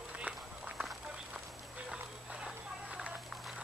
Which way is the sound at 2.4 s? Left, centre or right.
Centre.